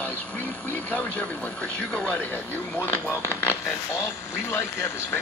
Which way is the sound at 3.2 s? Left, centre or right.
Left.